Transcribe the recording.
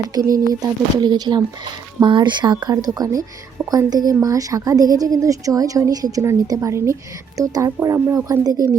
কিনে নিয়ে তারপর চলে গেছিলাম মার শাখার দোকানে। ওখান থেকে মা শাখা দেখেছে কিন্তু চয়েস হয়নি, সেজন্য নিতে পারেনি। তো তারপর আমরা ওখান থেকে।